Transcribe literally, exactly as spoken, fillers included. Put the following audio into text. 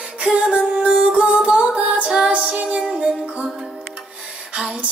금은 누구보다 자신 있는 걸 알지.